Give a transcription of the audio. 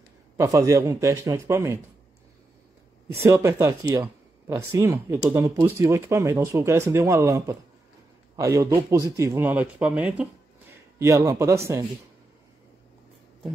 Para fazer algum teste de um equipamento. E se eu apertar aqui, ó, para cima, eu estou dando positivo ao equipamento. Vamos supor que eu quero acender uma lâmpada. Aí eu dou positivo no equipamento e a lâmpada acende.